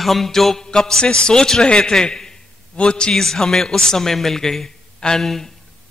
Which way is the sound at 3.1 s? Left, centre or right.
Centre.